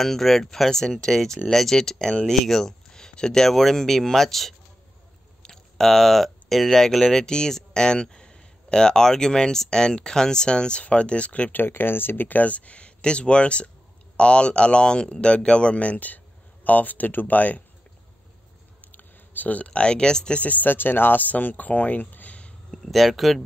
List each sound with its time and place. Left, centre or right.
0.0 s speech: centre; by 11.5 s left
11.5 s speech: left
18.9 s speech: left; by 20.3 s centre
20.3 s speech: left
22.7 s speech: centre